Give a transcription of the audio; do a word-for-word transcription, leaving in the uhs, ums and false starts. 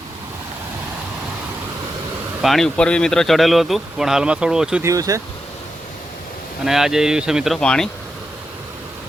પાણી ઉપર બી મિત્રો ચડેલું હતું, પણ હાલમાં થોડું ઓછું થયું છે. અને આ જઈ રહ્યું છે મિત્રો પાણી.